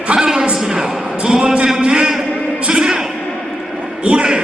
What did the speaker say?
가도록 하겠습니다. 두 번째 문제 주세요. 올해.